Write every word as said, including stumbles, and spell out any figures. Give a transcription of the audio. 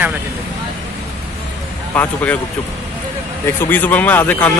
पाँच रुपये का गुपचुप, एक सौ बीस रुपये में आधे खाना।